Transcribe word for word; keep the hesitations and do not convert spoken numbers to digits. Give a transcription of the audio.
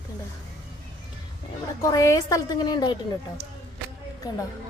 കണ്ടോ, ഇവിടെ കുറേ സ്ഥലത്ത് ഇങ്ങനെ ഉണ്ടായിട്ടുണ്ട് കേട്ടോ. കണ്ടോ?